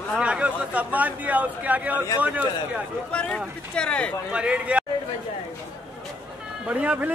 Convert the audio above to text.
उसके आगे उसको सम्मान दिया, उसके आगे और कौन है उसके आगे? Super hit picture है। सुपर हिट गया। बढ़िया फिल्म।